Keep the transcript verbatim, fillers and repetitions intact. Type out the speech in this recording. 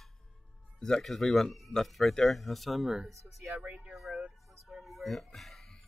Is that because we went left right there last time, or? This was, yeah, Reindeer Road was where we were. Yeah.